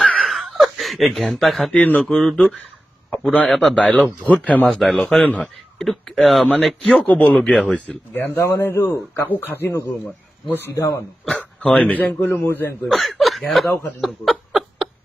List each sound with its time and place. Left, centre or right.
0.2 s a sound: centre
1.8 s a man's voice: centre
3.4 s speech: centre
3.7 s speech: centre
5.4 s speech: centre
7.3 s speech: centre
8.1 s a man's voice: left
11.2 s dog: centre
12.3 s speech: left
12.8 s speech: centre
14.0 s a sound: centre